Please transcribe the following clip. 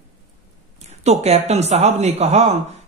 तो कैप्टन साहब ने कहा।